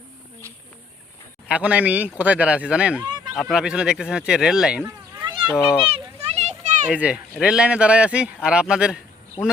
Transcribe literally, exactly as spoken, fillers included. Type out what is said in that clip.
এখন আমি কোথায় দাঁড়ায় আছি জানেন? আপনারা পিছনে দেখতেছেন হচ্ছে রেল লাইন। তো এই যে রেল লাইনে দাঁড়ায় আছি, আর আপনাদের।